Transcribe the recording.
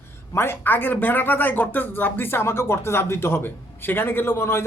মানে আগের ভেড়াটা তাই গর্তে ঝাঁপ দিচ্ছে, আমাকে গর্তে ঝাঁপ দিতে হবে। সেখানে গেলেও মনে হয়।